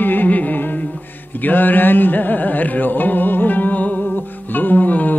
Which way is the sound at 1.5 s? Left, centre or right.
Left.